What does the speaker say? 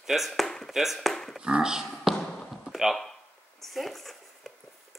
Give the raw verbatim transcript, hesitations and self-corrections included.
This, this. Yep. Six?